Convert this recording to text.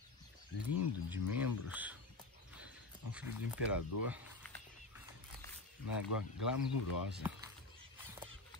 Lindo de membros. É um filho do imperador. Na água glamurosa.